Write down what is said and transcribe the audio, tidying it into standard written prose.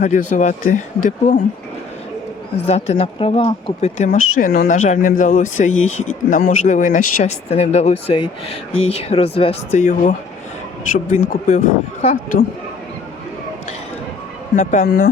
Легалізувати диплом, здати на права, купити машину. На жаль, не вдалося їй, можливо, і на щастя, не вдалося їй розвести його, щоб він купив хату. Напевно,